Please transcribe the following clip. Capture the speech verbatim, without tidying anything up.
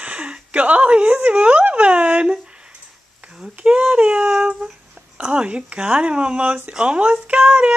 Go, oh, he's moving. Go get him. Oh, you got him almost. Almost got him.